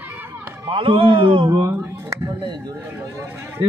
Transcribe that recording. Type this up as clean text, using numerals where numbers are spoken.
খুবই লুজ বল।